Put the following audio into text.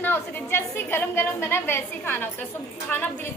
ना हो सके, जैसे गरम गरम बना वैसे ही खाना होता है। सो खाना बिल्कुल।